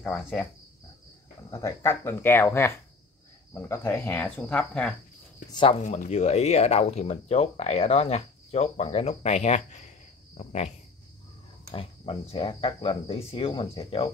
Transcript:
Các bạn xem, mình có thể cắt lên cao ha, mình có thể hạ xuống thấp ha. Xong mình vừa ý ở đâu thì mình chốt lại ở đó nha, chốt bằng cái nút này ha, nút này. Đây, mình sẽ cắt lên tí xíu, mình sẽ chốt.